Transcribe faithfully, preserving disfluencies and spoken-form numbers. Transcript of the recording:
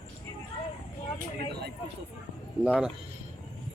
না না।